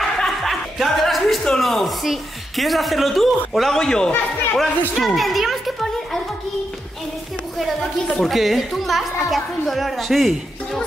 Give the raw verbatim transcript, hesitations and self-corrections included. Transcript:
Claudia, ¿lo has visto o no? Sí. ¿Quieres hacerlo tú o lo hago yo? No, espera, ¿O lo haces tú? No, tendríamos que poner algo aquí en este agujero de aquí. ¿Por qué? Te tumbas a que hace un dolor de aquí. Sí.